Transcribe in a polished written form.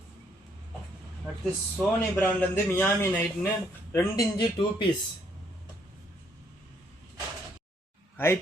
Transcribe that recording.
அடுத்து Sony பிராண்ட்லேருந்து Miami நைட்னு 2 inch 2 piece. High.